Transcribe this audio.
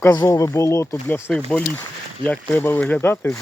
Показове болото для всіх боліт, як треба виглядати.